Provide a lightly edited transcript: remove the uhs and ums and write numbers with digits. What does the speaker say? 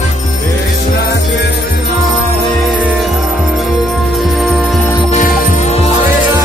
Krishna Krishna, Hare Hare.